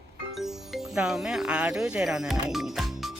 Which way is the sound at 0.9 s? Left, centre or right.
Centre.